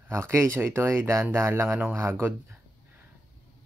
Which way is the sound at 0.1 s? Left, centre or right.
Right.